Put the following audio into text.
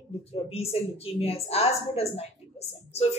B-cell leukemia is as good as 90%. So if